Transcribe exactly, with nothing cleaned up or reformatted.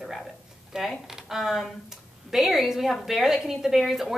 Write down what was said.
The rabbit. Okay. Um, berries, we have a bear that can eat the berries or